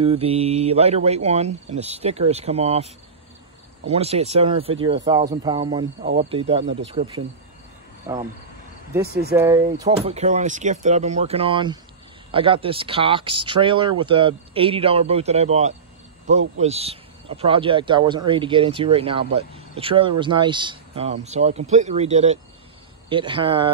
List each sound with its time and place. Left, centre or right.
0.0 s speech: centre
3.9 s speech: centre
8.1 s speech: centre
9.3 s speech: centre